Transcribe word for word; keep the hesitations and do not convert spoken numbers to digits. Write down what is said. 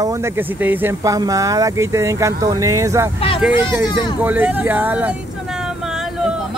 Onda que si te dicen pasmada, que te dicen cantonesa, que te dicen colegiala. No he dicho nada malo.